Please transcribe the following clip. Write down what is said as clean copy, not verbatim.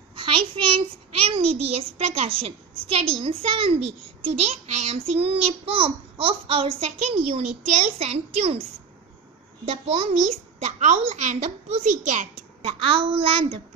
Hi friends, I am Nidhi S. Prakashan, studying 7B. Today I am singing a poem of our second unit, Tales and Tunes. The poem is The Owl and the Pussycat. The Owl and the